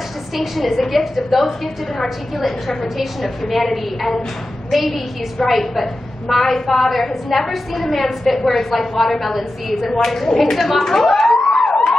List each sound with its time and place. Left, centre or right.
0.4 s a woman's voice: centre
11.5 s police car: left